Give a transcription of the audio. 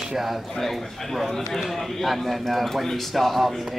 Little room, and then when you start up,